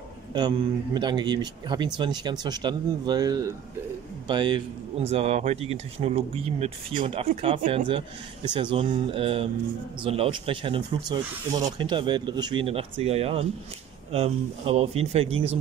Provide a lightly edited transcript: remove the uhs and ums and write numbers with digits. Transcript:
Mit angegeben. Ich habe ihn zwar nicht ganz verstanden, weil bei unserer heutigen Technologie mit 4- und 8K-Fernseher ist ja so ein Lautsprecher in einem Flugzeug immer noch hinterwäldlerisch wie in den 80er Jahren. Aber auf jeden Fall ging es um